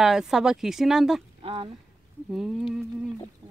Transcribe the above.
Sava kii xina nta.